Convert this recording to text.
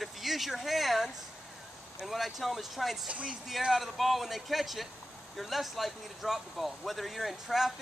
If you use your hands, and what I tell them is try and squeeze the air out of the ball when they catch it, you're less likely to drop the ball, whether you're in traffic.